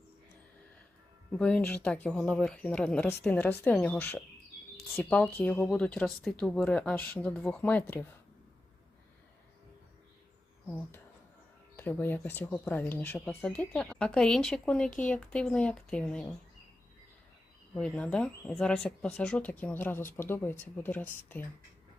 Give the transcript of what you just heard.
Бо він же так його наверх він рости не рости, у нього ж ці палки його будуть рости, тубери, аж до 2 метрів. От. Треба якось його правильніше посадити. А корінчик он який активний, активний. Видно, да? І зараз як посажу, так йому зразу сподобається, буде рости.